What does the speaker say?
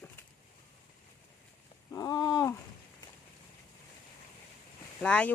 โอ้ หลายอยู่